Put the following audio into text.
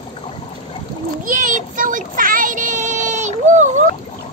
Yay, it's so exciting! Woo!